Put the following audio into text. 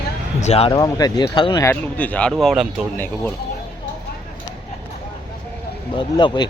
ઝાડવામાં કઈ દેખાતું ને, આટલું બધું ઝાડવું આવડે આમ તોડી નાખ્યું, બોલો. બદલો પછી.